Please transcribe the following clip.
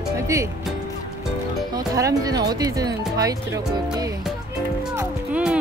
어디? 다람쥐는 어디든 다 있더라고 여기.